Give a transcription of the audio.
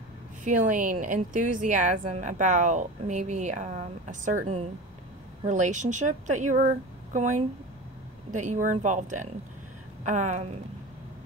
Feeling enthusiasm about maybe a certain relationship that you were involved in.